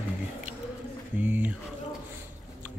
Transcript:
في.